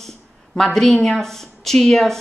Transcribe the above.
madrinhas, tias.